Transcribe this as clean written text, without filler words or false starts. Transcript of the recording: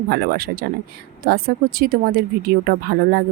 ভালোবাসা জানাই। তো আশা করছি তোমাদের ভিডিওটা ভালো লাগবে।